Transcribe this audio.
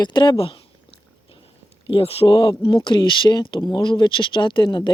Як треба. Якщо мокріше, то можу вичищати на.